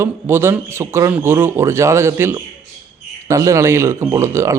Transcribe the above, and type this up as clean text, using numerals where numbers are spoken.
புதன், சுக்கிரன், குரு ஒரு ஜாதகத்தில் நல்ல நிலையில் இருக்கும் பொழுது.